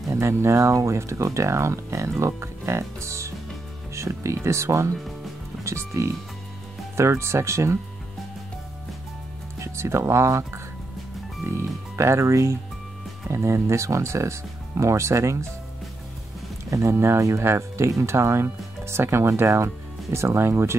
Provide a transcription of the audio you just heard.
And then now we have to go down and look at, should be this one, which is the third section. You should see the lock, the battery, and then this one says more settings. And then now you have date and time. The second one down is a language.